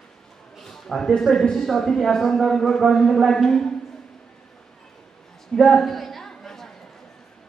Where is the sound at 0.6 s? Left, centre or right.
Centre.